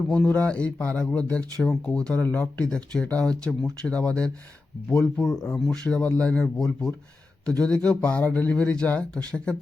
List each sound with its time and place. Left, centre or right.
0.3 s speech: centre